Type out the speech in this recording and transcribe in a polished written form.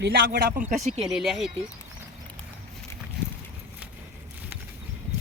लागवड आपण कशी केलेली आहे ती.